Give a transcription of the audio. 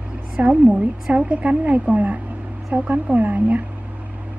6 mũi, 6 cái cánh này còn lại, 6 cánh còn lại nha.